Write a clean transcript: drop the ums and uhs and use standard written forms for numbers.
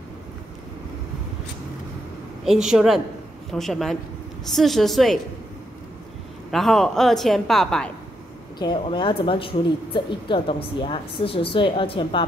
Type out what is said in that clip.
Insurance，同学们，40岁，然后2800，OK，我们要怎么处理这一个东西啊？40岁2800。